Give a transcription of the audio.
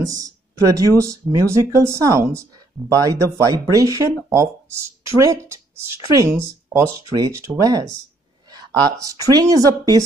Produce musical sounds by the vibration of stretched strings or stretched wires. A string is a piece